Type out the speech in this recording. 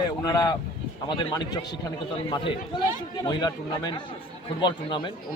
ওনারা আমাদের মানিকচক শিক্ষানিকেতন মাঠে মহিলা tournament, football tournament.